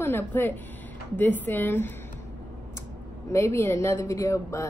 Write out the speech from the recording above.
I'm gonna put this in maybe in another video, but.